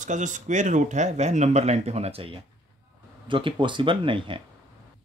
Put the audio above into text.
उसका जो square root है वह नंबर लाइन पे होना चाहिए, जो कि पॉसिबल नहीं है।